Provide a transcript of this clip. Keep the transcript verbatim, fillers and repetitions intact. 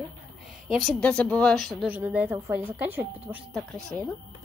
Я всегда забываю, что нужно на этом фоне заканчивать, потому что так красиво.